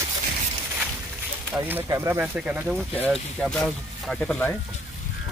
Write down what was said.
आइए मैं camera man से कहना चाहूँगा कि कैमरा कांटे पर लाएँ।